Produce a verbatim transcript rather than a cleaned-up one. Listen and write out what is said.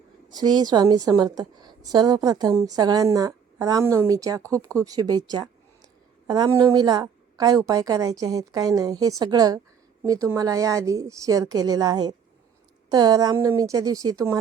श्री स्वामी समर्थ. सर्वप्रथम सगळ्यांना रामनवमीच्या खूप खूप शुभेच्छा. रामनवमीला काय उपाय करायचे आहेत, काय नाही, हे सगळं मी तुम्हाला याआधी शेअर केलेलं आहे. तर रामनवमीच्या दिवशी तुम्हाला.